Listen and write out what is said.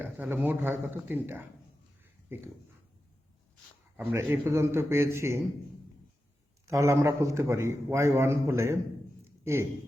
তাহলে মোট হয় কত? তিনটা এ কিউব। আমরা এই পর্যন্ত পেয়েছি। তাহলে আমরা বলতে পারি, ওয়াই ওয়ান হলে এ।